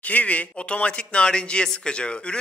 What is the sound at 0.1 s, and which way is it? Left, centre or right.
A man's voice, left.